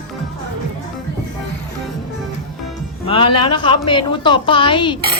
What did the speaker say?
มาแล้วนะครับ เมนูต่อไป